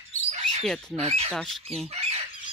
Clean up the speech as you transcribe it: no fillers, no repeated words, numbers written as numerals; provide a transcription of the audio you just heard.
Świetne ptaszki.